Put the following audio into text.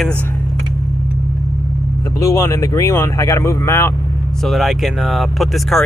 The blue one and the green one, I got to move them out so that I can put this car